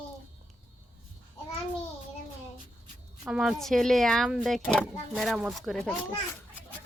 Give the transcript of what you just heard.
আমার ছেলে আম দেখেন মেরামত করে ফেলতেছে।